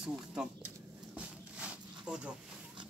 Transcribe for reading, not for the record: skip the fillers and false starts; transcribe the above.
Szúrtam oda.